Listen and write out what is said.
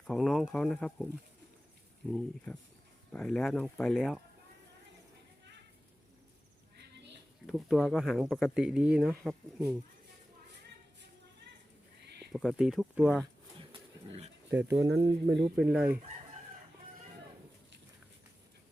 ของน้องเขานะครับผม นี่ครับ ไปแล้วน้องไปแล้ว ทุกตัวก็หางปกติดีเนาะครับนี่ ปกติทุกตัว แต่ตัวนั้นไม่รู้เป็นไร